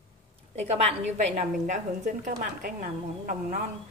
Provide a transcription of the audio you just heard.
Đây các bạn, như vậy là mình đã hướng dẫn các bạn cách làm món lòng non.